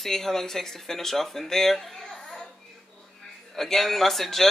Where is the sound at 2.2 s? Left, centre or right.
Centre.